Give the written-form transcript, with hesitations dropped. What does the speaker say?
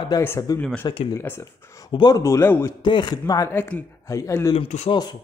ده هيسبب لي مشاكل للأسف. وبرضه لو اتاخد مع الأكل هيقلل امتصاصه.